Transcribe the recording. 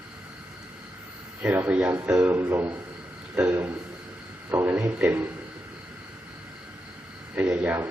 ให้เราพยายามเติมลมเติม ตรงนั้นให้เต็ม พยายาม